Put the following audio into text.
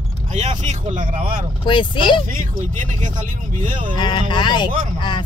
Allá fijo la grabaron. Pues sí. Está fijo y tiene que salir un video de una u otra forma.